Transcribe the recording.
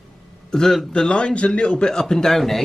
The line's a little bit up and down, eh?